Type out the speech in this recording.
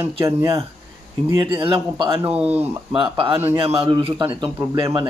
Tiyan niya. Hindi natin alam kung paano niya malulusutan itong problema na.